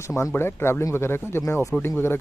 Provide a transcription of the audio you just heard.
सामान पड़ा है ट्रैवलिंग वगैरह का, जब मैं ऑफ रोडिंग वगैरह।